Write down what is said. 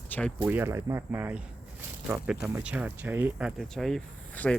ใช้ปุ๋ยอะไรมากมาย ก็เป็นธรรมชาติใช้อาจจะใช้เศษ